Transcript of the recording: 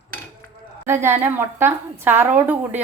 ഇവിടെ ഞാൻ മുട്ട ചാറോട് കൂടി.